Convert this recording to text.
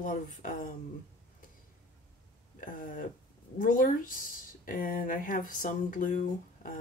A lot of rulers, and I have some glue.